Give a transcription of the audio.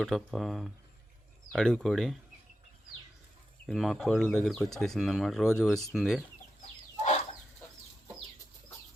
అడవి కోడి. ఇది మా కోళ్ళ దగ్గరికి వచ్చేసింది అనమాట. రోజు వస్తుంది.